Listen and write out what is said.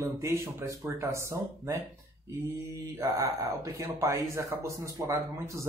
Plantation para exportação, né? E o pequeno país acabou sendo explorado por muitos